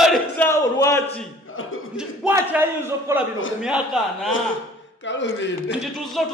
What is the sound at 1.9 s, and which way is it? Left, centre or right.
A man's voice, centre.